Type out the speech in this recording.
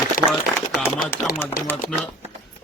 विश्वास कामाच्या माध्यमातून.